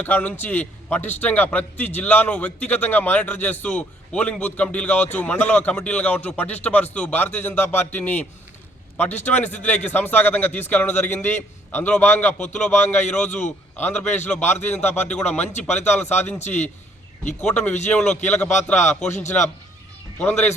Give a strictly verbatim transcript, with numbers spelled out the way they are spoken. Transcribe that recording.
కాడ నుంచి పటిష్టంగా ప్రతి జిల్లాను వ్యక్తిగతంగా మానిటర్ చేస్తూ పోలింగ్ బూత్ కమిటీలు కావచ్చు, మండల కమిటీలు కావచ్చు, పటిష్టపరుస్తూ భారతీయ జనతా పార్టీని పటిష్టమైన స్థితిలోకి సంస్థాగతంగా తీసుకెళ్లడం జరిగింది. అందులో భాగంగా, పొత్తులో భాగంగా ఈరోజు ఆంధ్రప్రదేశ్లో భారతీయ జనతా పార్టీ కూడా మంచి ఫలితాలను సాధించి ఈ కూటమి విజయంలో కీలక పాత్ర పోషించిన పురంధరేశ్వరి.